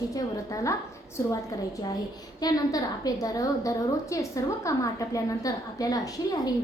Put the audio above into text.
व्रताला सुरुवात करायची आहे. त्यानंतर आपले दररोजचे सर्व कामं आटपल्यानंतर आपल्याला श्रीहरी.